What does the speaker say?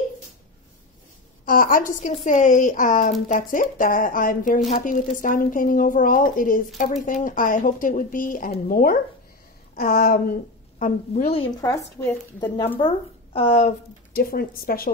I'm just going to say that's it. That I'm very happy with this diamond painting overall. It is everything I hoped it would be and more. I'm really impressed with the number of different special